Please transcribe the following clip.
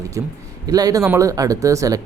സാധിക്കും. ഇതിലായിട്ട് നമ്മൾ അടുത്ത് സെലക്ട്.